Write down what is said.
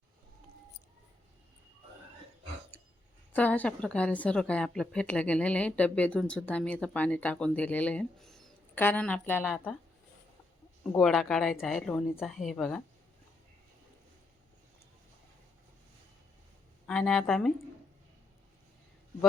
तर अशा प्रकारे सर्व काही आपलं फेटलं गेलेलं आहे. डब्बेतून सुद्धा मी इथं पाणी टाकून दिलेलं आहे, कारण आपल्याला आता गोळा काढायचा आहे लोणीचा. हे बघा, आणि आता मी.